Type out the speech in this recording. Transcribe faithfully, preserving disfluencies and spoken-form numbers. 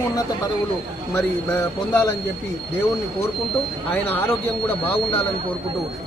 ఉన్నత పదవులు మరి పొందాలని చెప్పి దేవుణ్ణి కోరుకుంటూ, ఆయన ఆరోగ్యం కూడా బాగుండాలని కోరుకుంటూ.